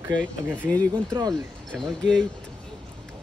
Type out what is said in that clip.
Ok, abbiamo finito i controlli, siamo al gate.